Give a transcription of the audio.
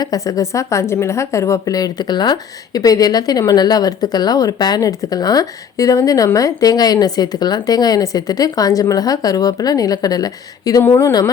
கசகசா, காஞ்ச மிளகாய், கருவேப்பிலை எடுத்துக்கலாம். இப்போ இது எல்லாத்தையும் நம்ம நல்லா வறுத்துக்கலாம். ஒரு பேன் எடுத்துக்கலாம். இதில் வந்து நம்ம தேங்காய் எண்ணெய் சேர்த்துக்கலாம். தேங்காய் எண்ணெய் சேர்த்துட்டு காஞ்ச மிளகாய், கருவேப்பிலை, நிலக்கடலை இது மூணும் நம்ம